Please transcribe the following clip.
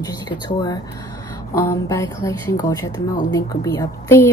Juicy Couture bag collection. Go check them out. Link will be up there.